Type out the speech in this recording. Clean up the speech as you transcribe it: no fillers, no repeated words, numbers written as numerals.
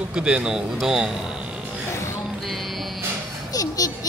国でのうどん。うどんです。